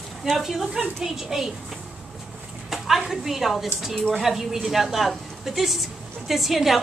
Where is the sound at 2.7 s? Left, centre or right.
Centre.